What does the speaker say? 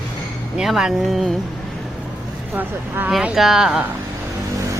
เนี่ยมัน วันสุดท้าย เนี่ยก็